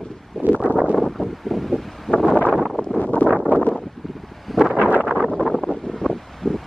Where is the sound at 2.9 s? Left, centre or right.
Left.